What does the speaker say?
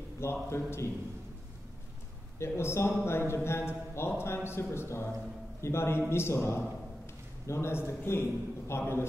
Lot 13. It was sung by Japan's all-time superstar, Hibari Misora, known as the Queen of Popular